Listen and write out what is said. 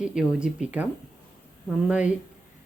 യോജിപ്പിക്കാം. നന്നായി.